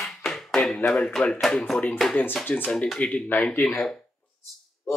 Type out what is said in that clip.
10, 11, 12, 13, 14, 15, 16, 17, 18, 19 है।